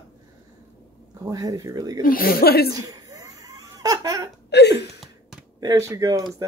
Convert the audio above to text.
Go ahead if you're really gonna do it. There she goes.